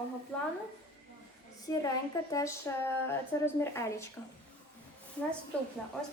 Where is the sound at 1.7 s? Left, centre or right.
Centre.